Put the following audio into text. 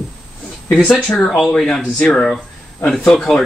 If you set trigger all the way down to 0, the fill color